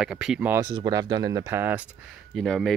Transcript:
Like a peat moss is what I've done in the past. You know, maybe.